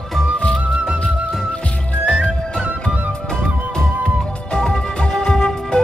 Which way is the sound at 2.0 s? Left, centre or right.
Left.